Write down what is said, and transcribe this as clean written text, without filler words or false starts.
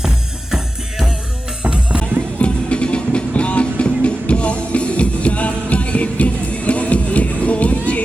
เดียวรู้